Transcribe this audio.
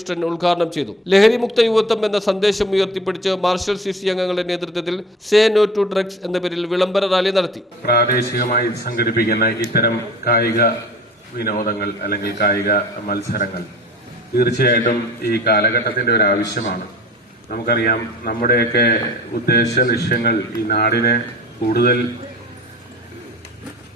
ഉദ്ഘാടനം ചെയ്തു. ലഹരിമുക്ത യുവത്വം എന്ന സന്ദേശം ഉയർത്തിപ്പിടിച്ച് മാർഷൽ സിസി അംഗങ്ങളുടെ നേതൃത്വത്തിൽ say no to drugs എന്ന പേരിൽ വിളംബര റാലി നടത്തി. പ്രാദേശികമായി സംഘടിപ്പിക്കുന്ന ഇത്തരം കായിക വിനോദങ്ങൾ അല്ലെങ്കിൽ കായിക മത്സരങ്ങൾ തീർച്ചയായിട്ടും ഈ കാലഘട്ടത്തിന്റെ ഒരു ആവശ്യമാണ്. നമുക്കറിയാം, നമ്മുടെയൊക്കെ ഉദ്ദേശ ലക്ഷ്യങ്ങൾ ഈ നാടിനെ കൂടുതൽ.